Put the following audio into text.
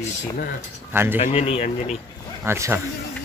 थी ना। हाँ जी। अंजनी अंजनी। अच्छा।